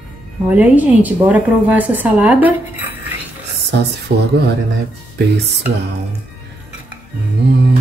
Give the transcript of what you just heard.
Olha aí, gente, bora provar essa salada? Só se for agora, né, pessoal?